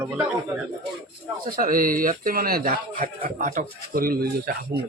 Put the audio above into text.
ল'ব লাগে, সেইখিনি আমি। আচ্ছা ছাৰ, এই ইয়াতে মানে যাক আটক কৰি লৈ গৈছে আহোম।